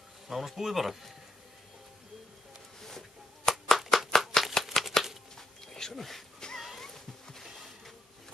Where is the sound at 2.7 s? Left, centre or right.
Centre.